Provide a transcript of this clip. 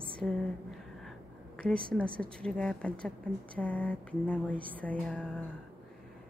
크리스마스 트리가 반짝반짝 빛나고 있어요.